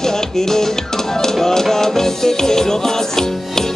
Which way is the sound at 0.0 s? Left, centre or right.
Centre.